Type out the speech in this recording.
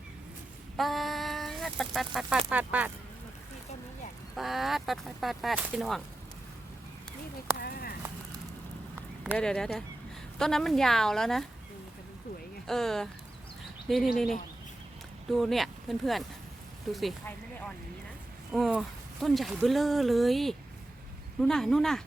ปาดปาดปาดปาดปาดปาดปาด ที่ต้นนี้ใหญ่ ปาดปาดปาดปาดปาดพี่น้อง นี่เลยค่ะ เดี๋ยวเดี๋ยวเดี๋ยวเดี๋ยวต้นนั้นมันยาวแล้วนะ แต่มันสวยไง เออ นี่นี่นี่นี่ดูเนี่ยเพื่อนๆ ดูสิ ใครไม่ได้อ่อนอย่างนี้นะ โอ้ต้นใหญ่เบ้อเร่อเลย นู่นน่ะนู่นน่ะ